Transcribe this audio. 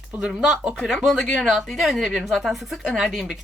Bulurum da okurum. Bunu da gönül rahatlığıyla önerebilirim. Zaten sık sık önerdiğim bir kitap.